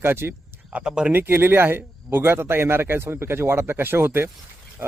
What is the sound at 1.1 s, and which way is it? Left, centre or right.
A man's voice, right.